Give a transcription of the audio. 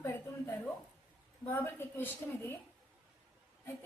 పెడుతుంటారు. బాబులకి ఎక్కువ ఇష్టం ఇది. అయితే.